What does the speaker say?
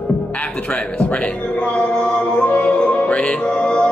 After Travis, right here. Right here.